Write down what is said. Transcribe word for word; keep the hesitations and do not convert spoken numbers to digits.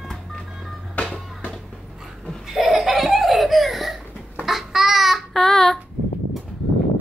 Ah.